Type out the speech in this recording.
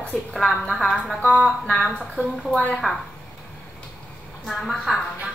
60 กรัมนะคะ แล้วก็น้ำสักครึ่งถ้วยค่ะ น้ำมะขามนะ